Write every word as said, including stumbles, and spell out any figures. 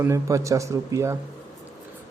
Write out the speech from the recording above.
ને પચાસ રૂપિયા.